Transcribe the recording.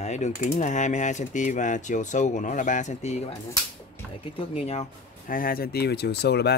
Đấy, đường kính là 22 cm và chiều sâu của nó là 3 cm các bạn nhé. Đấy, kích thước như nhau, 22 cm và chiều sâu là 3.